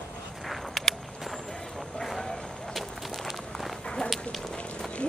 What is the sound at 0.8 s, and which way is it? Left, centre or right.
Walk, centre.